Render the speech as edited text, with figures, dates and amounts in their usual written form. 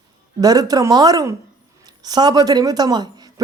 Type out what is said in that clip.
தரித்திரம் மாறும். சாபத்து நிமித்தமாய்.